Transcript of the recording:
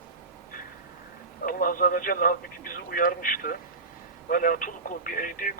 Allah Azze ve Celle halbuki bizi uyarmıştı. Ve la tulku bi.